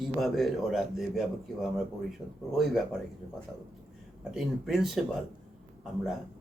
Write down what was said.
কীভাবে ওরা দেবে, আবার কীভাবে আমরা পরিশোধ করবো, ওই ব্যাপারে কিছু কথা হচ্ছে। But in principal আমরা।